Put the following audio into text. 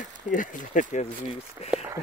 Ihr seid ja süß.